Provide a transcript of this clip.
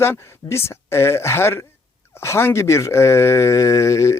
Biz her hangi bir